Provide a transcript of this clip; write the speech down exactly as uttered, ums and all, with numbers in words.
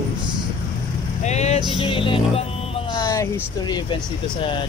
Eh, D J Eli, ano bang mga history events dito sa